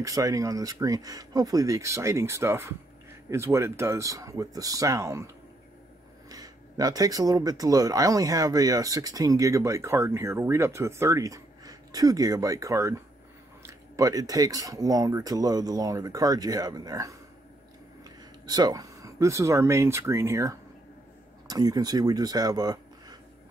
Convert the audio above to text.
Exciting on the screen. Hopefully the exciting stuff is what it does with the sound. Now it takes a little bit to load. I only have a 16 gigabyte card in here. It'll read up to a 32 gigabyte card, but it takes longer to load the longer the card you have in there. So this is our main screen here. You can see we just have a